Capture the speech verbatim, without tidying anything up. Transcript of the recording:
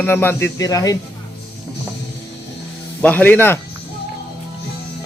Naman titirahin. Bahali na.